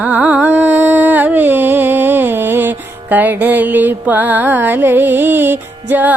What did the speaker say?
కడలి పాలై.